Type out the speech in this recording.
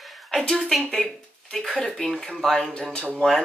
I do think they could have been combined into one.